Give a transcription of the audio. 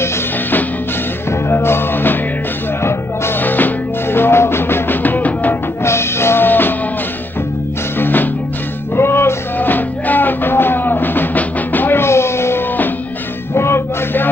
(no speech)